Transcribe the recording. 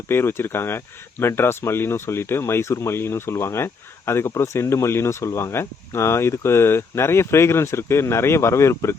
பேர் வச்சுருக்காங்க. மெட்ராஸ் மல்லின்னு சொல்லிட்டு, மைசூர் மல்லின்னு சொல்லுவாங்க, அதுக்கப்புறம் செண்டு மல்லின்னு சொல்லுவாங்க. இதுக்கு நிறைய ஃப்ரேக்ரன்ஸ் இருக்குது, நிறைய வரவேற்பு இருக்குது.